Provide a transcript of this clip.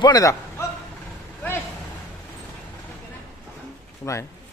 Apa ta? Wis. Mulai.